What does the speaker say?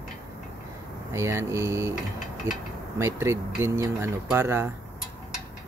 Ayan, may thread din yung ano para.